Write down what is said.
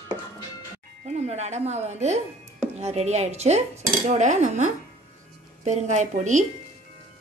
இப்போ நம்மளோட அடை மாவு வந்து நல்லா ரெடி ஆயிடுச்சு. ஸோ இதோட நம்ம பெருங்காய பொடி,